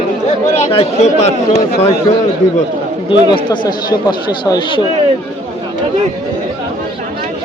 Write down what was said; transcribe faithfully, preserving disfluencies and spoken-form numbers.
চারশো, পাঁচশো, ছয়শো, দুই বস্তা। দুই বস্তা চারশো, পাঁচশো, ছয়শো।